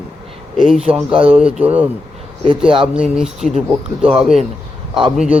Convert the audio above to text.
এই সংখ্যা ধরে চলুন, এতে আপনি নিশ্চিত উপকৃত হবেন। আপনি যদি